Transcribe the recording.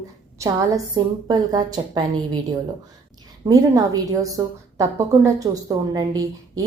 చాలా సింపుల్గా చెప్పాను ఈ వీడియోలో. మీరు నా వీడియోస్ తప్పకుండా చూస్తూ ఉండండి. ఈ